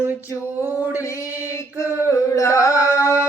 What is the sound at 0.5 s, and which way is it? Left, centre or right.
Music, right.